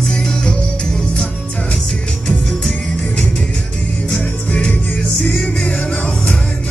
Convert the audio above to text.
Sie gelobt und fantasiert, für die, die mit ihr die Welt regiert. Sieh mir noch einmal.